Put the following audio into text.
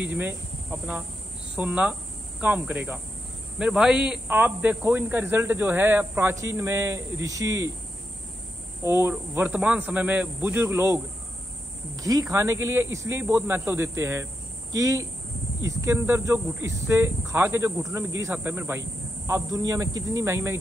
चीज में अपना सोना काम करेगा। मेरे भाई आप देखो इनका रिजल्ट जो है, प्राचीन में ऋषि और वर्तमान समय में बुजुर्ग लोग घी खाने के लिए इसलिए बहुत महत्व देते हैं कि इसके अंदर जो इससे खा के जो घुटनों में ग्रीस आता है मेरे भाई, आप दुनिया में कितनी महंगी महंगी।